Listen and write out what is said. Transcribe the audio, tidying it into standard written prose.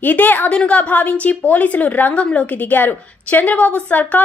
ఇదే అదునుగా భావించి పోలీసులు రంగంలోకి దిగారు. చంద్రబాబు సర్కార్.